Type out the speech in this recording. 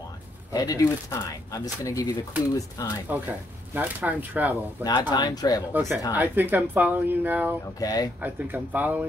It had to do with time. I'm just going to give you the clue is time. Okay. Not time travel. But not time travel. Okay. Time. I think I'm following you now. Okay. I think I'm following.